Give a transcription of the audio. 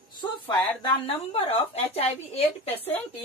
So far, the number of HIV/AIDS patient.